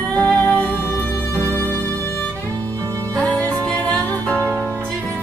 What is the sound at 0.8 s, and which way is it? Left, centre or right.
Music, left.